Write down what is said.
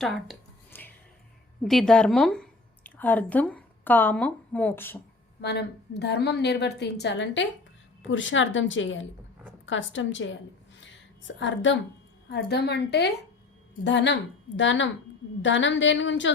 Start. The ధర్మం, అర్థం, కామం, మోక్షం. మనం ధర్మం నిర్వర్తించాలంటే పురుషార్థం చేయాలి, కష్టం చేయాలి. అర్థం అంటే ధనం. ధనం దేని నుంచి?